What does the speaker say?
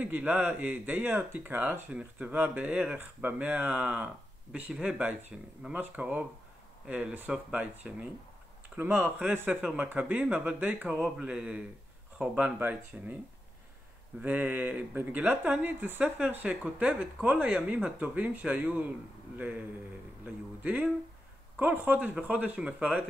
מגילה די עתיקה שנכתבה בערך במאה, בשלהי בית שני, ממש קרוב לסוף בית שני, כלומר אחרי ספר מכבים, אבל די קרוב לחורבן בית שני. ובמגילת תענית זה ספר שכותב את כל הימים הטובים שהיו ליהודים, כל חודש וחודש הוא מפרט.